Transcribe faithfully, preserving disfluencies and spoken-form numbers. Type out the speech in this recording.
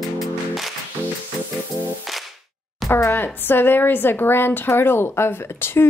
Alright, so there is a grand total of two.